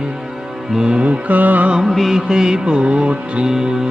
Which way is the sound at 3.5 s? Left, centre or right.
Centre.